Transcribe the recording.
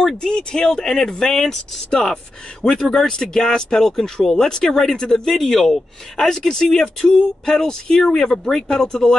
More detailed and advanced stuff with regards to gas pedal control. Let's get right into the video. As you can see, we have two pedals here. We have a brake pedal to the left.